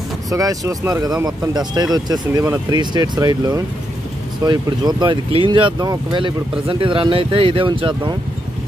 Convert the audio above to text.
So guys చూస్తున్నారు కదా, మొత్తం డస్ట్ అయితే వచ్చేసింది మన 3 స్టేట్స్ రైడ్లో. సో ఇప్పుడు చూద్దాం, ఇది క్లీన్ చేద్దాం. ఒకవేళ ఇప్పుడు ప్రజెంట్ ఇది రన్ అయితే ఇదే ఉంచేద్దాం.